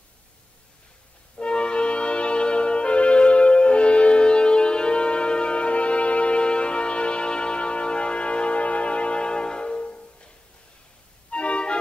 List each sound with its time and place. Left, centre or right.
1.4 s music: left